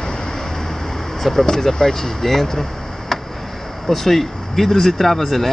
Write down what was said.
Só para vocês a parte de dentro. Possui vidros e travas elétricas.